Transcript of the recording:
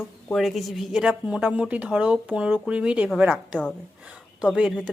করে রেখেছি। এটা মোটামুটি ধরো 15-20 মিনিট এভাবে রাখতে হবে, তবে এর ভেতরে।